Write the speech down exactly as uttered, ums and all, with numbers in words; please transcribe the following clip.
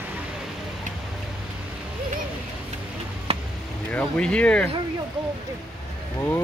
Yeah, we here. Hurry up, go up there. Whoa.